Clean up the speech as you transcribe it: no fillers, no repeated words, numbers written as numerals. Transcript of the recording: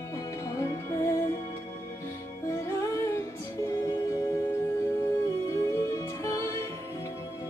Apartment, but I'm too tired.